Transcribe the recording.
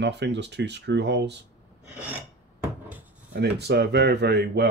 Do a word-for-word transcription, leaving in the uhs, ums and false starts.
Nothing, just two screw holes. And it's uh, very, very well.